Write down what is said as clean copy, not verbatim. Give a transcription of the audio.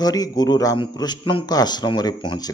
ଧରି ଗୁରୁ ରାମକୃଷ୍ଣଙ୍କ ଆଶ୍ରମରେ ପହଞ୍ଚିଲେ।